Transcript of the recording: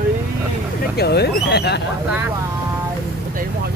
Nó chửi.